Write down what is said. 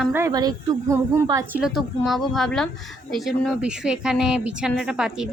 আমরা এবারে একটু ঘুম ঘুম পাচ্ছিলো, তো ঘুমাবো ভাবলাম, এই জন্য বিশ্ব এখানে বিছানাটা পাতিয়ে।